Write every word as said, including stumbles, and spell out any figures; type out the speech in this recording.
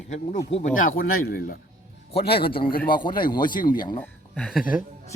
เฮ็ดมึงดูภูมิปัญญาคนไทยเลยล่ะ คนไทยเขาจังก็จะว่าคนไทยหัวซิ่งเหลียงเนาะ